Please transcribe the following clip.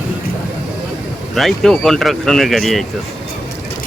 রাইতেও কন্ট্রাকশনের গাড়ি আইতেছে।